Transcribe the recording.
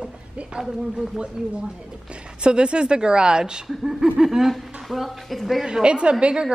The other one was what you wanted. So this is the garage. Well, it's bigger garage. It's a bigger